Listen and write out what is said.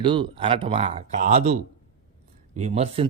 అనటమా? కాదు, విమర్శించ.